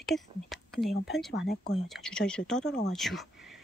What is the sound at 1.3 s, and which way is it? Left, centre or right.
Speech, left.